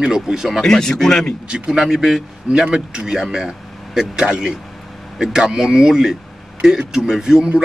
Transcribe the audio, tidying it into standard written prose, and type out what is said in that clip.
Mi le opposition ma. Eyi dziku na mi. Dziku na mi be míame du ya mea, ega le, egamɔnuwo le eye dumeviwo meɖo.